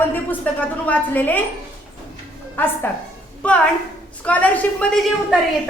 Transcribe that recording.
ते पुस्तकातून वाचलेले असतात. पण स्कॉलरशिपमध्ये जे उतारे येतात.